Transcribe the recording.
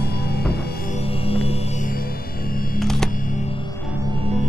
(no speech)